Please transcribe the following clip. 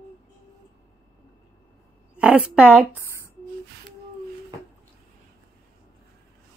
Aspects.